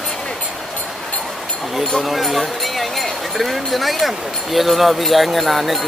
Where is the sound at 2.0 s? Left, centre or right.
Centre.